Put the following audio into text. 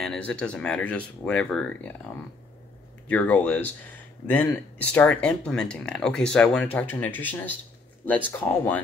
is. It doesn't matter, just whatever your goal is. Then start implementing that. Okay, so I want to talk to a nutritionist. Let's call one.